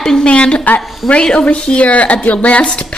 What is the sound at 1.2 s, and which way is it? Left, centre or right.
Speech, left.